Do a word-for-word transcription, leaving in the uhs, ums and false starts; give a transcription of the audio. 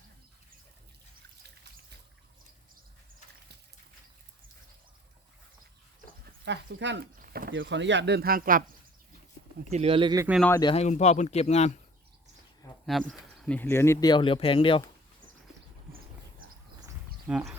ไปทุกท่าน เดี๋ยวขออนุญาตเดินทางกลับ ที่เหลือเล็กๆน้อยๆเดี๋ยวให้คุณพ่อเพิ่นเก็บงาน นะครับ นี่เหลือนิดเดียวเหลือแผงเดียว นะ